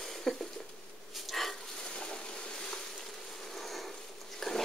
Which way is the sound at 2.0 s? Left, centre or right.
Left.